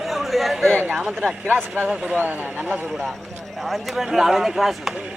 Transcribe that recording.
ஏய், இங்க அமர்த்துடா. கிராஸ் கிராஸாக சொல்லுவாங்க, நல்லா சொல்லுடா. அவன் கிராஸ்.